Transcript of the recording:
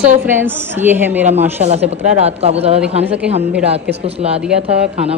तो फ्रेंड्स ये है मेरा माशाल्लाह से बकरा। रात को आपको ज़्यादा दिखा नहीं सके, हम भी रात के इसको सुला दिया था, खाना।